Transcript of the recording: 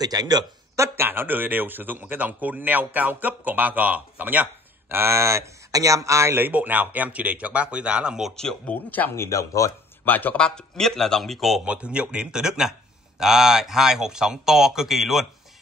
Thể tránh được. Tất cả nó đều sử dụng một cái dòng côn neo cao cấp của 3G các bác nhá. Đấy, anh em ai lấy bộ nào em chỉ để cho các bác với giá là 1.400.000 đồng thôi. Và cho các bác biết là dòng Mico, một thương hiệu đến từ Đức này. Đấy, hai hộp sóng to cực kỳ luôn.